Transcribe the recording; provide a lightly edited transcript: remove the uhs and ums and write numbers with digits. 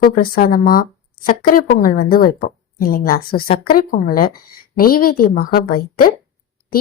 பிரசாதமாக சர்க்கரை பொங்கல் வந்து வைப்போம் இல்லைங்களா? ஸோ சர்க்கரை பொங்கலை நெய்வேத்தியமாக வைத்து